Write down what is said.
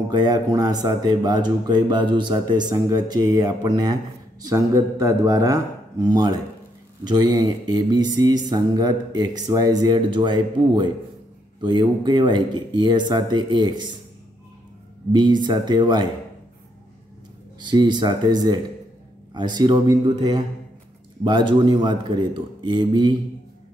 કયા ખૂણા સાથે, બાજુ કઈ બાજુ સાથે સંગત છે એ આપણને સંગતતા દ્વારા મળે. જોઈએ, એબીસી સંગત XYZ જો આપ્યું હોય તો એવું કહેવાય કે એ સાથે એક્સ, બી સાથે વાય, સી સાથે ઝેડ. આ શિરોબિંદુ થયા. બાજુની વાત કરીએ તો એ બી.